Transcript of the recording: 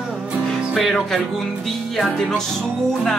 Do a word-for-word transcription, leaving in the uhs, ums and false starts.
Espero que algún día te nos una.